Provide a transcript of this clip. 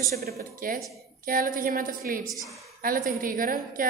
Προποτικές και άλλοτε γεμάτο θλίψεις, άλλοτε γρήγορο και.